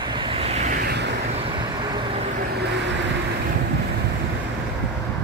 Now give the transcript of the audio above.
(no speech)